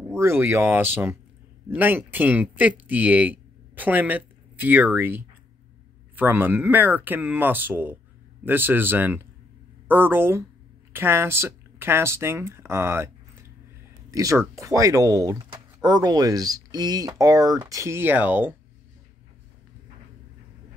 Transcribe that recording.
Really awesome 1958 Plymouth Fury from American Muscle. This is an Ertl casting. These are quite old. Ertl is ERTL.